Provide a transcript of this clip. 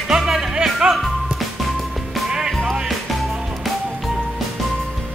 Gönderdi. Evet, kalk. Evet, daha iyi. Bravo.